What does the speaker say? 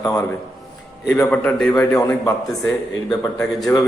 মারবে। এই ব্যাপারটা day by day অনেক বাড়তেছে। এই ব্যাপারটাকে যেভাবে